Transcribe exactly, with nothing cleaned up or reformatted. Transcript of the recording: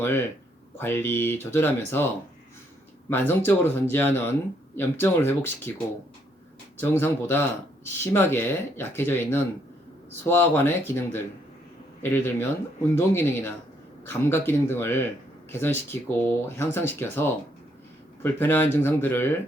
관리 조절하면서 만성적으로 존재하는 염증을 회복시키고 정상보다 심하게 약해져 있는 소화관의 기능들, 예를 들면 운동기능이나 감각기능 등을 개선시키고 향상시켜서 불편한 증상들을